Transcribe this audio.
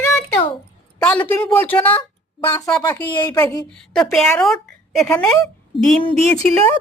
তো। তাহলে তুমি বলছো না বাসা পাখি, এই পাখি। তো প্যারট এখানে ডিম দিয়েছিল।